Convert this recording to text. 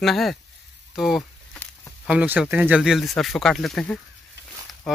है तो हम लोग चलते हैं, जल्दी जल्दी सरसों काट लेते हैं।